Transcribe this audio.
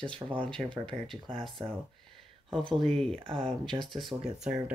Just for volunteering for a parenting class. So hopefully justice will get served.